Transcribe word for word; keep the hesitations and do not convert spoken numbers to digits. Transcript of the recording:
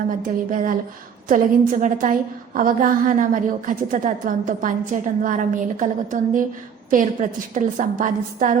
మధ్య విభేదాలు తొలగించబడతాయి. అవగాహన మరియు ఖచ్చితత్వంతో పనిచేయడం ద్వారా మేలు కలుగుతుంది. పేరు ప్రతిష్టలు సంపాదిస్తారు.